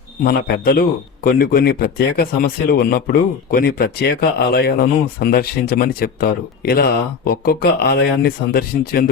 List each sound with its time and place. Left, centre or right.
0.3 s speech: left